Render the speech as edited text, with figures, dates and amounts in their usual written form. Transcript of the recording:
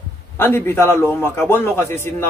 An di bi ta lalɔ o ma, ka bɔ nin ma ka se sini na.